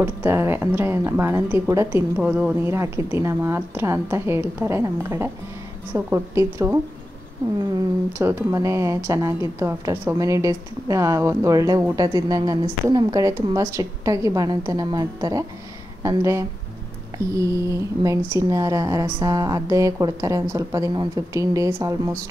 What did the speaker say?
ಕೊಡ್ತಾರೆ. ಅಂದರೆ ಬಾಣಂತಿ ಕೂಡ ತಿನ್ಬೋದು, ನೀರು ಹಾಕಿದ ದಿನ ಮಾತ್ರ ಅಂತ ಹೇಳ್ತಾರೆ ನಮ್ಮ ಕಡೆ. ಸೊ ಕೊಟ್ಟಿದ್ದರು. ಸೊ ತುಂಬಾ ಚೆನ್ನಾಗಿತ್ತು. After so many days ಒಂದು ಒಳ್ಳೆ ಊಟ ತಿಂದಂಗೆ ಅನ್ನಿಸ್ತು. ನಮ್ಮ ಕಡೆ ತುಂಬ ಸ್ಟ್ರಿಕ್ಟಾಗಿ ಬಾಣಂತನ ಮಾಡ್ತಾರೆ. ಅಂದರೆ ಈ ಮೆಣಸಿನ ರಸ ಅದೇ ಕೊಡ್ತಾರೆ ಒಂದು ಸ್ವಲ್ಪ ದಿನ, ಒಂದು 15 ಡೇಸ್ ಆಲ್ಮೋಸ್ಟ್.